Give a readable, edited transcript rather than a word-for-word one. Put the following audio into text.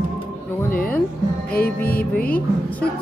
요거는 ABV.